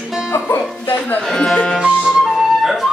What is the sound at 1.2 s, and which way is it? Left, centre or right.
Speech, centre.